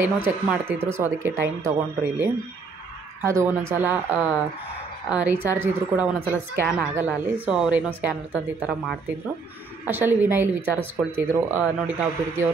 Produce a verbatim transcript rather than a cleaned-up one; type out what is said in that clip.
ಏನೋ ಚೆಕ್ ಮಾಡ್ತಿದ್ರು, ಸೊ ಅದಕ್ಕೆ ಟೈಮ್ ತೊಗೊಂಡ್ರು ಇಲ್ಲಿ. ಅದು ಒಂದೊಂದು ಸಲ ರೀಚಾರ್ಜ್ ಇದ್ದರೂ ಕೂಡ ಒಂದೊಂದು ಸಲ ಸ್ಕ್ಯಾನ್ ಆಗಲ್ಲ ಅಲ್ಲಿ. ಸೊ ಅವರೇನೋ ಸ್ಕ್ಯಾನರ್ ತಂದು ಈ ಥರ ಮಾಡ್ತಿದ್ರು. ಅಷ್ಟರಲ್ಲಿ ವಿನಯ್ ಇಲ್ಲಿ ವಿಚಾರಿಸ್ಕೊಳ್ತಿದ್ರು. ನೋಡಿ, ನಾವು ಬಿಡದಿಯವ್ರು.